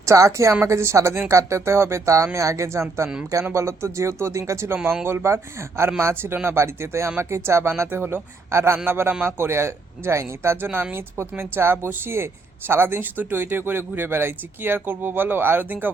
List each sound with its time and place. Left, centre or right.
0.0 s speech: right
6.3 s speech: right
6.6 s speech: right